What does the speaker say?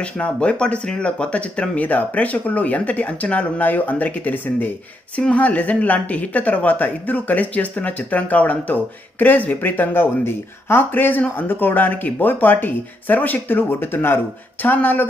కృష్ణ, బోయపాటి శ్రీనుల కొత్త చిత్రం మీద ప్రేక్షకుల్లో ఎంతటి అంచనాలున్నాయో అందరికీ తెలిసిందే. సింహ, లెజెండ్ లాంటి హిట్ల తర్వాత ఇద్దరూ కలిసి చేస్తున్న చిత్రం కావడంతో క్రేజ్ విపరీతంగా ఉంది. ఆ క్రేజ్ను అందుకోవడానికి బోయపాటి సర్వశక్తులు ఒడ్డుతున్నారు. చాన్నాళ్లుగా.